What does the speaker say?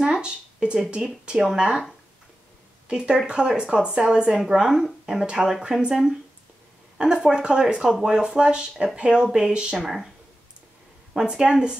Snatch. It's a deep teal matte. The third color is called Salazan Grum, a metallic crimson. And the fourth color is called Royal Flush, a pale beige shimmer. Once again, this